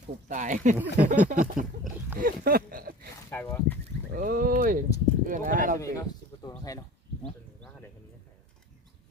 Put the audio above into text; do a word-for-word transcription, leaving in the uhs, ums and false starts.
ถูกตาย ใช่วะ เอ้ยเอื้อนะเรา เนาะสิบประตูใครเนาะ ตัวนี้ร่างอะไรคนนี้ใคร